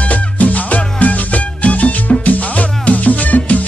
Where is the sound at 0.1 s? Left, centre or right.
Left.